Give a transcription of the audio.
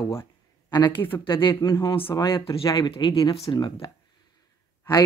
أنا كيف ابتديت من هون صبايا بترجعي بتعيدي نفس المبدأ. هاي.